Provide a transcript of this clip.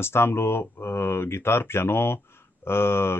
نستعملوا guitare، piano.